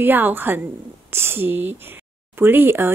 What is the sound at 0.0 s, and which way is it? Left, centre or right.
A woman's voice, right.